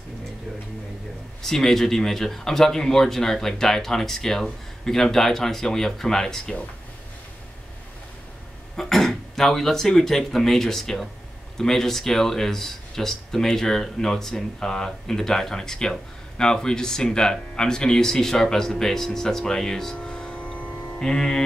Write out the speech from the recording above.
C major, D major. C major, D major. I'm talking more generic, like diatonic scale. We can have diatonic scale, we have chromatic scale. Now, let's say we take the major scale. The major scale is just the major notes in the diatonic scale. Now, if we just sing that, I'm just going to use C sharp as the bass since that's what I use.